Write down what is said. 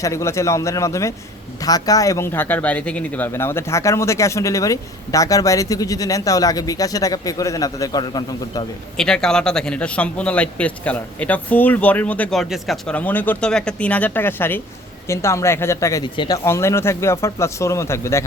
শাড়িগুলো চাইলে অনলাইনের মাধ্যমে ঢাকা এবং ঢাকার বাইরে থেকে নিতে পারবেন। আমাদের ঢাকার মধ্যে cash on delivery, ঢাকার বাইরে থেকে যদি নেন তাহলে আগে বিকাশে টাকা পে করে দেন, আপনাদের অর্ডার কনফার্ম করতে হবে। এটার কালারটা দেখেন, এটা সম্পূর্ণ light paste colour, এটা ফুল বডির মধ্যে গর্জিয়াস কাজ করা। মনে করতে হবে একটা 3000 টাকার শাড়ি, কিন্তু আমরা 1000 টাকায় দিচ্ছি। এটা অনলাইনেও থাকবে অফার, প্লাস শোরুমেও থাকবে। দেখেন।